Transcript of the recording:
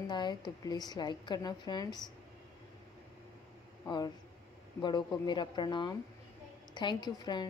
आए तो please like करना फ्रेंड्स, और बड़ों को मेरा प्रणाम। Thank you friends.